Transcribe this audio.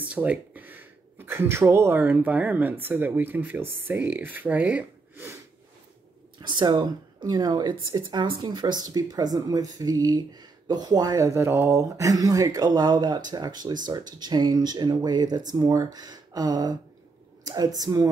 To like control our environment so that we can feel safe, right? So, you know, it's asking for us to be present with the why of it all and like allow that to actually start to change in a way that's more,